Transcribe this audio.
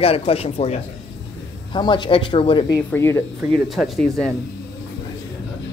Got a question for you. How much extra would it be for you to touch these in?